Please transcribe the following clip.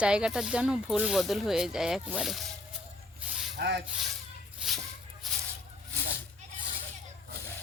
জায়গাটার যেন ভুল বদল হয়ে যায় একবারে। হ্যাঁ।